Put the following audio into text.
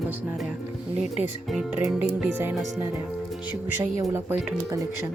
बसणाऱ्या लेटेस्ट आणि trending design असणाऱ्या शिवशाही येवला पैठणी कलेक्शन.